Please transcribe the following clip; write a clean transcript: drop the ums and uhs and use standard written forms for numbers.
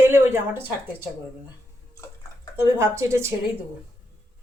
এলে ওই জামাটা ছাড়তে ইচ্ছা করবে না, তবে ভাবছি এটা ছেড়েই দেবো।